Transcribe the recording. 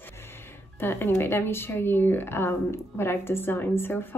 But anyway, let me show you what I've designed so far.